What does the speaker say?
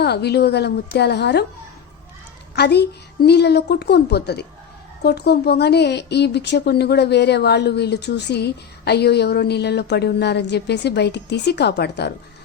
విలువగల ముత్యాల హారం అది నీళ్ళలో కొట్టుకొని పోతుంది. కొట్టుకొని పోగానే ఈ భిక్షకుడిని కూడా వేరే వాళ్ళు వీళ్ళు చూసి అయ్యో ఎవరో నీళ్ళల్లో పడి ఉన్నారని చెప్పేసి బయటికి తీసి కాపాడతారు.